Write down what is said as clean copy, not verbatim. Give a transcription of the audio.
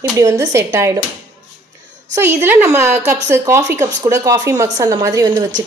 இப்படி வந்து செட் ஆகிடும். ஸோ இதில் நம்ம cups, coffee cups கூட, காஃபி மக்ஸ் அந்த மாதிரி வந்து வச்சுக்கலாம்.